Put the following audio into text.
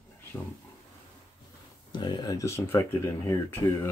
So I disinfected in here too.